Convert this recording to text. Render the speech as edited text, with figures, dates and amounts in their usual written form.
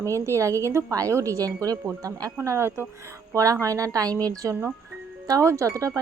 আমি কিন্তু এর আগে কিন্তু পায়েও ডিজাইন করে পরতাম, এখন আর হয়তো পরা হয় না টাইমের জন্য। তাও যতটা পারি।